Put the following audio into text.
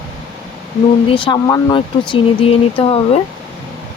নুন দিয়ে সামান্য একটু চিনি দিয়ে নিতে হবে।